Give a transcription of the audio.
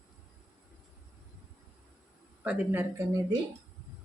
10:30కి అనేది.